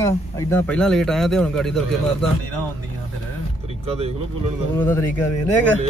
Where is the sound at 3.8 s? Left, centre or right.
Centre.